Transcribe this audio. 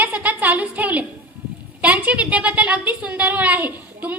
सतत चालूच ठेवले. त्यांची विद्येबद्दल अगदी सुंदर ओळ आहे.